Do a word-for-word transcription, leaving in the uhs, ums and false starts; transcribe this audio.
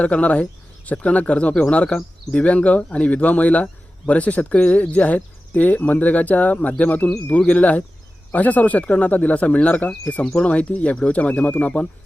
करणार आहे? शेतकऱ्यांना कर्जमाफी होणार का? दिव्यांग आणि विधवा महिला, बरेचसे शेतकरी जे आहेत ते मनरेगाच्या माध्यमातून दूर गेलेले आहेत. अशा सर्व शेतकऱ्यांना आता दिलासा मिळणार का? हे संपूर्ण माहिती या व्हिडिओच्या माध्यमातून आपण.